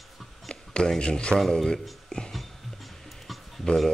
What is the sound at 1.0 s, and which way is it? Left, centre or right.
Speech, left.